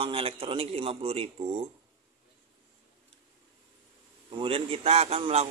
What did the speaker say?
Uang elektronik 50.000. Kemudian kita akan melakukan